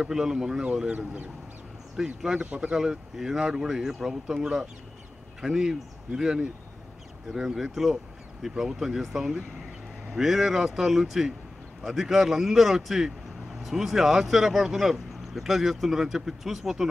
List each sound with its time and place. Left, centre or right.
0.0 s speech: centre
0.9 s speech: right
2.0 s speech: centre